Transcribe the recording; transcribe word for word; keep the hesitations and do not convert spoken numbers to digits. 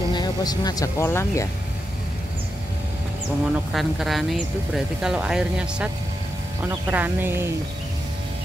Sungai apa sengaja kolam ya? Wong ono keran-kerane itu berarti kalau airnya sat ono kerane.